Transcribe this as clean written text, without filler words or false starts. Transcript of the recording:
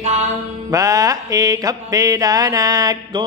Ba ikhabbedana.